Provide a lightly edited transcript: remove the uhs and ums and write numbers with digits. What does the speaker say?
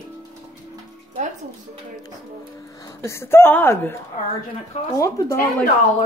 That's also kind of small. It's the dog. Large, and it costs I want the dog, like,